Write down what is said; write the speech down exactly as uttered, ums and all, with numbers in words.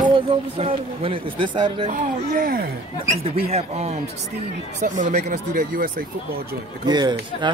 Boys over Saturday. When is this Saturday? Oh yeah. Because we have um Steve Suttmiller making us do that U S A football joint. The Yeah.